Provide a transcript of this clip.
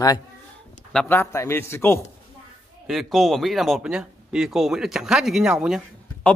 Đây, lắp ráp tại Mexico. Mexico và Mỹ là một nhá. Mexico Mỹ là chẳng khác gì cái nhau nhá.